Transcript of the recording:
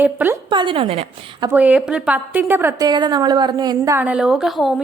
April 11-ന്. അപ്പോൾ April 10-ന്റെ പ്രത്യേകത നമ്മൾ പറഞ്ഞു എന്താണ്? ലോക ഹോമിയോ